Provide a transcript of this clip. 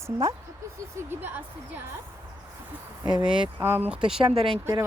Kapı süsü gibi asacağız. Evet, aa, muhteşem de renkleri.